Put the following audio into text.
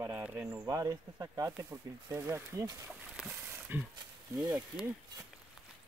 Para renovar este zacate, porque si usted ve aquí, mire aquí.